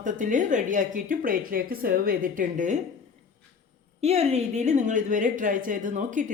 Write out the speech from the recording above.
മൊത്തത്തിൽ റെഡിയാക്കിയിട്ട് പ്ലേറ്റിലേക്ക് സെർവ് ചെയ്തിട്ടുണ്ട്. ഈ ഒരു രീതിയിൽ നിങ്ങൾ ഇതുവരെ ട്രൈ ചെയ്ത് നോക്കിയിട്ടില്ല.